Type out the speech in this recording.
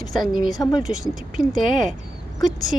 집사님이 선물 주신 티피인데 끝이.